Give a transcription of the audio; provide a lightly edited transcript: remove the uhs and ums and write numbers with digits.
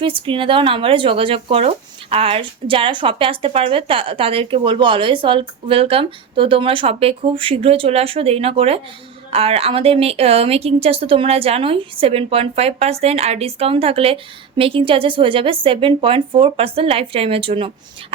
স্ক্রিনে দেওয়া নাম্বারে যোগাযোগ করো। আর যারা শপে আসতে পারবে তাদেরকে বলবো always all welcome. তো তোমরা শপে খুব শীঘ্রই চলে আসো, দেরি না করে। আর আমাদের মেকিং চার্জ তো তোমরা জানোই 7.5%, আর ডিসকাউন্ট থাকলে মেকিং চার্জেস হয়ে যাবে 7.4% লাইফ টাইমের জন্য।